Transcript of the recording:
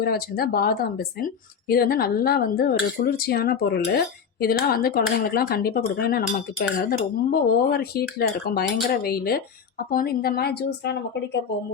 ஊற வச்சுருந்த பாதாம் பிசின். இது வந்து நல்லா வந்து ஒரு குளிர்ச்சியான பொருள். இதெல்லாம் வந்து குழந்தைங்களுக்குலாம் கண்டிப்பாக கொடுக்கணும். ஏன்னா நமக்கு இப்போ வந்து ரொம்ப ஓவர் ஹீட்டில் இருக்கும், பயங்கர வெயில். அப்போ வந்து இந்த மாதிரி ஜூஸ்லாம் நம்ம குடிக்க போகும்போது.